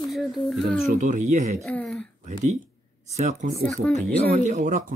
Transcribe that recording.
إذا الجذور هي هذه، وهذه ساق أفقية، وهذه أوراق.